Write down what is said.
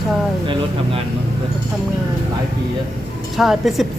ใช่ ได้รถทำงานมา ทำงาน หลายปีแล้ว ใช่เป็น10